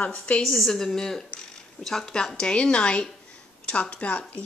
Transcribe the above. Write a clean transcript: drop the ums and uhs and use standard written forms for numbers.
Phases of the moon. We talked about day and night. We talked about